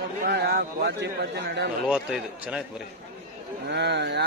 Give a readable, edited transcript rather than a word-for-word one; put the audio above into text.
45 ಚೆನ್ನಾಯ್ತು ಮರಿ.